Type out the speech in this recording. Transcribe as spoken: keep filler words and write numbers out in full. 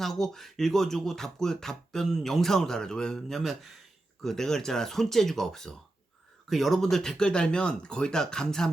하고 읽어주고 답고 답변 영상으로 달아줘. 왜냐면 그 내가 그랬잖아, 손재주가 없어. 그 여러분들 댓글 달면 거의 다 감사합니다.